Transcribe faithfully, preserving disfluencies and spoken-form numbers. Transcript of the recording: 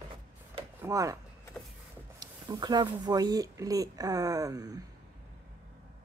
Voilà. Donc là, vous voyez les... Euh,